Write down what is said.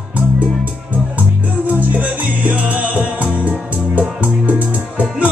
De noche y de día.